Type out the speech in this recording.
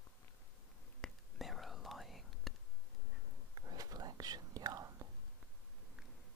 Mirror lying, reflection young.